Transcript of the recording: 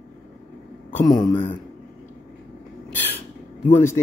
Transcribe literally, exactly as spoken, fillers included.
Come on, man. You understand?